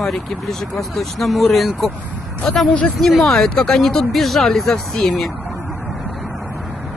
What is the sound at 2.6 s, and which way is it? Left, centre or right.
Speech, left.